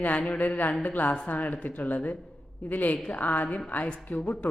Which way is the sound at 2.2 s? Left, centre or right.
Centre.